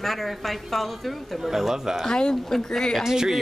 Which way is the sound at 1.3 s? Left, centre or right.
Centre.